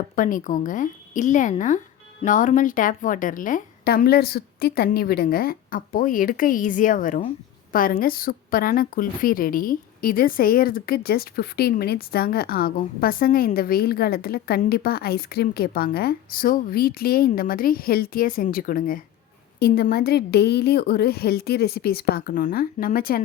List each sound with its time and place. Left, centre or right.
0.2 s a woman's voice: left